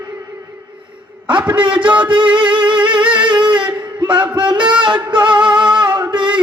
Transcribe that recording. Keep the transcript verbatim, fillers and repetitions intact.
আপনি যদি মাফ না।